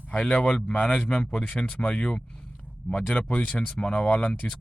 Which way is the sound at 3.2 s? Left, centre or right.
Left.